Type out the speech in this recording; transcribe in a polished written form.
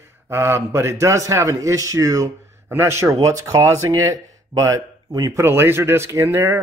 But it does have an issue. I'm not sure what's causing it, but when you put a laser disc in there,